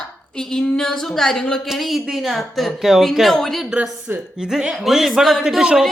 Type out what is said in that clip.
ഇന്നേഴ്സും കാര്യങ്ങളൊക്കെയാണ് ഇതിനകത്ത്. പിന്നെ ഒരു ഡ്രസ്സ്. ഇത് നീ ഇവിടെ എത്തിയിട്ട്.